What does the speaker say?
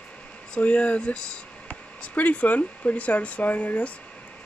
So yeah, this is pretty fun, pretty satisfying, I guess.